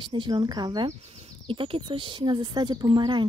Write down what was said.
Zielonkawe i takie coś na zasadzie pomarańczy.